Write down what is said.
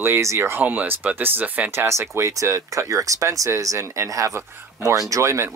Lazy or homeless, but this is a fantastic way to cut your expenses and have more enjoyment.